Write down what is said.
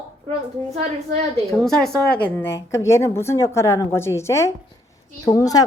그럼 동사를 써야 돼요. 동사를 써야겠네. 그럼 얘는 무슨 역할을 하는 거지, 이제? 동사.